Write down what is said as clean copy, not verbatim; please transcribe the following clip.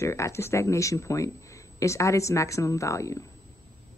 At the stagnation point is at its maximum value.